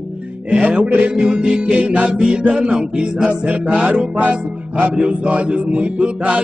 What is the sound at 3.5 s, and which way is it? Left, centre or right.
Music, right.